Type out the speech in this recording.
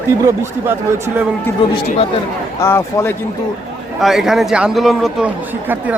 তীব্র বৃষ্টিপাত হয়েছিল এবং তীব্র বৃষ্টিপাতের ফলে কিন্তু এখানে যে আন্দোলনরত শিক্ষার্থীরা।